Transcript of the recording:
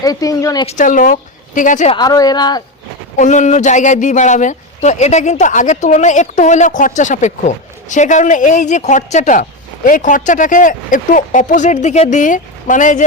এই তিনজন এক্সট্রা লোক, ঠিক আছে, আরও এরা অন্য অন্য জায়গায় দিয়ে বেড়াবে। তো এটা কিন্তু আগের তুলনায় একটু হলেও খরচা সাপেক্ষ। সে কারণে এই যে খরচাটা, এই খরচাটাকে একটু অপোজিট দিকে দিয়ে, মানে যে।